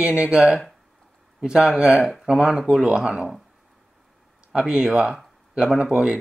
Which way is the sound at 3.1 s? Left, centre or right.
Centre.